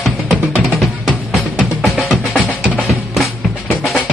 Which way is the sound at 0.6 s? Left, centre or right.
Centre.